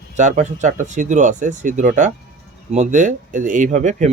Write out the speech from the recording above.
চারপাশে চারটা ছিদ্র আছে, ছিদ্রটা মধ্যে এইভাবে।